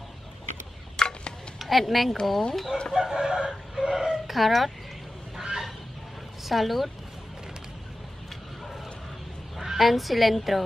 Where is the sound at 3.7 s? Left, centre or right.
Centre.